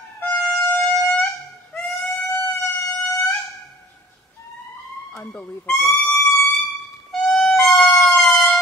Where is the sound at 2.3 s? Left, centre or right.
Left.